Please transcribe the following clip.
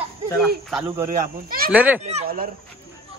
चला, चालू करूया आपण. ले रे. बॉलर.